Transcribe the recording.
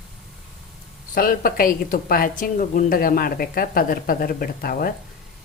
ಸ್ವಲ್ಪ ಕೈಗೆ ತುಪ್ಪ ಹಚ್ಚಿ ಹಿಂಗೆ ಗುಂಡಗೆ ಮಾಡ್ಬೇಕು, ಪದರ್ ಪದರ್ ಬಿಡ್ತಾವೆ.